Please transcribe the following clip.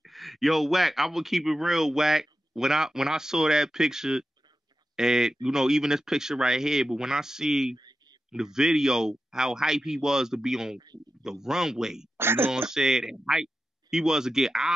Yo, Wack, I'm gonna keep it real, Wack. When I saw that picture, and you know, even this picture right here, but when I see the video, how hype he was to be on the runway, you know what I'm saying? And hype he was to get.